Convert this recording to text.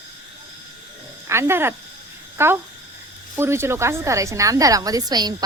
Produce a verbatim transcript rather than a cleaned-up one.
अंधारात का हो? पूर्वीचे लोक असंच करायचे ना, अंधारामध्ये स्वयंपाक.